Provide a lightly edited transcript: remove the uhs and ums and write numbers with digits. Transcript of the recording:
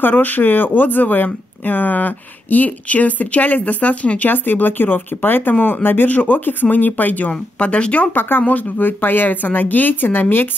Хорошие отзывы и встречались достаточно частые блокировки, поэтому на биржу OKEx мы не пойдем. Подождем, пока, может быть, появится на Гейте, на Мексе.